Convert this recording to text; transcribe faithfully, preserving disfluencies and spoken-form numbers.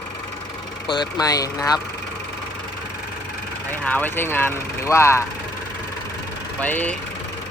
เปิดใหม่นะครับ ใช้หาไว้ใช้งานหรือว่า ไว้